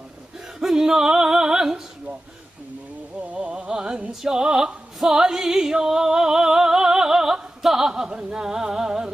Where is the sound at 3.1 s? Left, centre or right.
Centre.